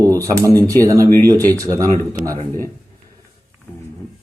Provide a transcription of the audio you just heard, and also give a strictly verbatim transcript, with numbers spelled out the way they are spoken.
సంబంధించి ఏదైనా వీడియో చేయొచ్చు కదా అని అడుగుతున్నారండి.